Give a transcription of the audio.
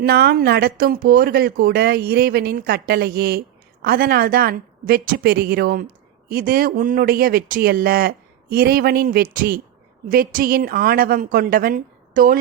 நாம் நடத்தும் போர்கள் கூட இறைவனின் கட்டளையே. அதனால்தான் வெற்றி பெறுகிறோம். இது உன்னுடைய வெற்றியல்ல, இறைவனின் வெற்றி. வெற்றியின் ஆணவம் கொண்டவன்.